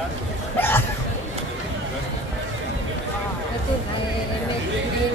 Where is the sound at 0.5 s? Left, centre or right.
Centre.